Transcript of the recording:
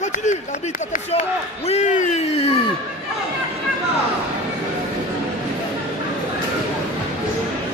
Continue, l'arbitre, attention. Oui.